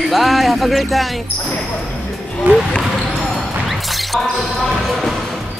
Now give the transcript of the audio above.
Bye, have a great time.